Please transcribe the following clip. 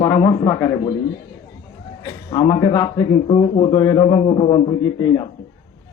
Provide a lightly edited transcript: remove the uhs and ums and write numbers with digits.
পরামর্শ আকারে বলি, আমাদের রাত্রে কিন্তু উদয়ন এবং উপবন দুটি ট্রেন আছে।